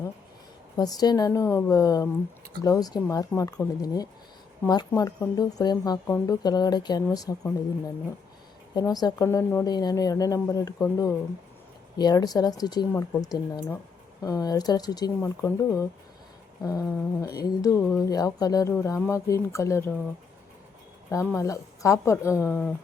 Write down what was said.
ಫಸ್ಟೇ ನಾನು ಬ್ಲೌಸ್ಗೆ ಮಾರ್ಕ್ ಮಾಡ್ಕೊಂಡಿದ್ದೀನಿ. ಮಾರ್ಕ್ ಮಾಡಿಕೊಂಡು ಫ್ರೇಮ್ ಹಾಕ್ಕೊಂಡು ಕೆಳಗಡೆ ಕ್ಯಾನ್ವಾಸ್ ಹಾಕ್ಕೊಂಡಿದ್ದೀನಿ ನಾನು. ಕ್ಯಾನ್ವಾಸ್ ಹಾಕ್ಕೊಂಡು ನೋಡಿ, ನಾನು ಎರಡನೇ ನಂಬರ್ ಇಟ್ಕೊಂಡು ಎರಡು ಸಲ ಸ್ಟಿಚಿಂಗ್ ಮಾಡ್ಕೊಳ್ತೀನಿ ನಾನು. ಎರಡು ಸಲ ಸ್ಟಿಚಿಂಗ್ ಮಾಡಿಕೊಂಡು, ಇದು ಯಾವ colour? Rama green colour, Rama ಅಲ್ಲ, ಕಾಪರ್.